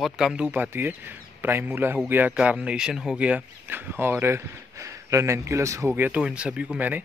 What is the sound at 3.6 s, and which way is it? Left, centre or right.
Speech, right.